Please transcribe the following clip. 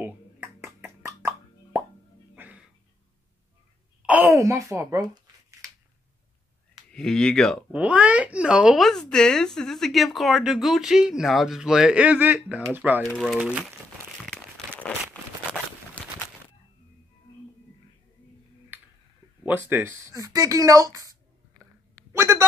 Oh, my fault, bro. Here you go. What? No, what's this? Is this a gift card to Gucci? No, I'm just playing. Is it? No, it's probably a Rollie. What's this? Sticky notes with the